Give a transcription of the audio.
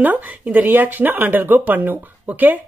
இந்த ரியாக்ஷனை அண்டர்கோ பண்ணும். ஓகே.